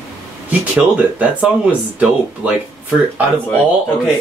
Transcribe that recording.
He killed it. That song was dope. Like, for out of all, okay,